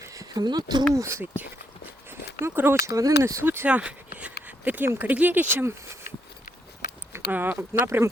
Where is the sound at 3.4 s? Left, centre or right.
Right.